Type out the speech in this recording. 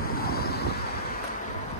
(no speech)